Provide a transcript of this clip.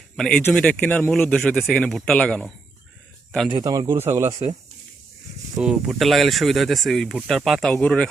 মানে এই জমিটা কেনার মূল উদ্দেশ্য হইতেছে এখানে ভুট্টা লাগানো, কারণ যেহেতু আমার গরু ছাগল আছে, তো ভুট্টা লাগালে সুবিধা হইতেছে ওই ভুট্টার পাতাও গরুরে।